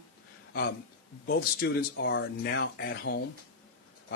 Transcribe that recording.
Both students are now at home.